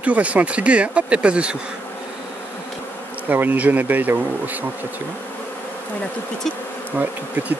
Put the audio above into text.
Elles sont intriguées, hein. Hop, elles passent dessous. Là, voilà une jeune abeille là au centre, là, tu vois. Ouais, la toute petite. Ouais, toute petite.